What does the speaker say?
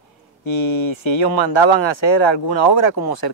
Y si ellos mandaban a hacer alguna obra como